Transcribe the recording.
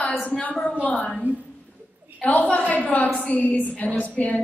Number one, alpha hydroxys, and there's been